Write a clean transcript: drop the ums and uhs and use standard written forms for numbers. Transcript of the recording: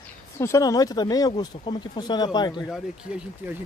Funciona à noite também, Augusto? Como que funciona a parte? Na verdade, aqui a gente